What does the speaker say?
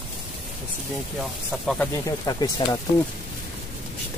Esse bem aqui, ó. Essa toca bem aqui, ó, que tá com esse aratum.